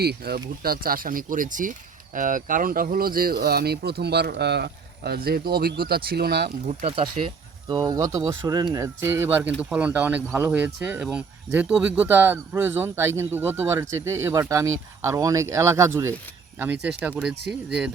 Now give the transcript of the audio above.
ভুট্টা চাষ আমি করেছি। কারণটা হলো যে আমি প্রথমবার যেহেতু অভিজ্ঞতা ছিল না ভুট্টা চাষে, তো গত বছরের চেয়ে এবার কিন্তু ফলনটা অনেক ভালো হয়েছে এবং যেহেতু অভিজ্ঞতা প্রয়োজন তাই কিন্তু গতবারের চেয়ে এবারটা আমি আরও অনেক এলাকা জুড়ে আমি চেষ্টা করেছি যে।